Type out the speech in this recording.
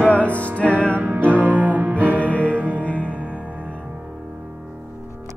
Trust and obey.